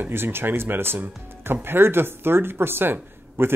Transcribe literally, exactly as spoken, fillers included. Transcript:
Using Chinese medicine compared to thirty percent with